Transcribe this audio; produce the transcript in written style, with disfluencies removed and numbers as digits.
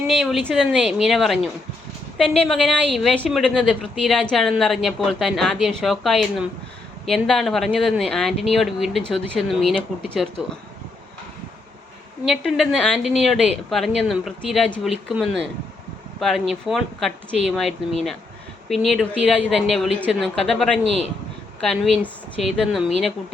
തന്നെ വിളിച്ചതെന്ന് മീന പറഞ്ഞു. തന്റെ മകനായി വേഷമിടുന്നത് പൃഥ്വിരാജാണെന്നറിഞ്ഞപ്പോൾ താൻ ആദ്യം ഷോക്കായെന്നും എന്താണ് പറഞ്ഞതെന്ന് ആന്റണിയോട് വീണ്ടും ചോദിച്ചെന്നും മീന കൂട്ടിച്ചേർത്തു. ഞെട്ടണ്ടെന്ന് ആന്റണിയോട് പറഞ്ഞെന്നും പൃഥ്വിരാജ് വിളിക്കുമെന്ന് പറഞ്ഞ് ഫോൺ കട്ട് ചെയ്യുകയായിരുന്നു മീന. പിന്നീട് പൃഥ്വിരാജ് തന്നെ വിളിച്ചെന്നും കഥ പറഞ്ഞ് കൺവിൻസ് ചെയ്തെന്നും മീന.